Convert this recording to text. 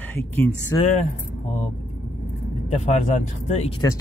Ikkinchisi, hop, bitta farzand chiqdi, ikkitasi.